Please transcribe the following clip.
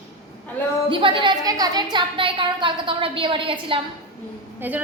Hello. দীপাদির আজকে কাজের চাপ নাই, কারণ কালকে তো আমরা বিয়ে বাড়ি গেছিলাম, এই জন্য।